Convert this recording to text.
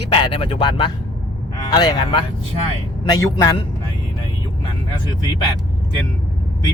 8ในปัจจุบันปะ อะไรอย่างนั้นปะ ใช่ ในยุคนั้น ในยุคนั้นก็คือซี8 Gen